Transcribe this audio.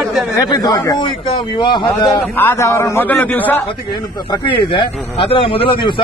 ಸಾಮೂಹಿಕ ವಿವಾಹದ ಆದವರ ಮೊದಲ ದಿವಸ ಏನು ಪ್ರಕ್ರಿಯೆ ಇದೆ, ಅದರ ಮೊದಲ ದಿವಸ.